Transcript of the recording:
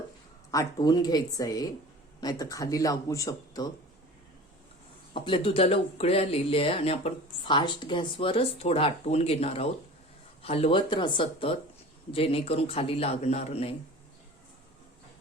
आटवून घ्यायचं आहे, नाहीतर खाली लागू शकतं. आपल्या दुधाला उकळे आलेले आहे आणि आपण फास्ट गॅसवरच थोडं आटवून घेणार आहोत. हलवत राहा सतत, जेणेकरून खाली लागणार नाही.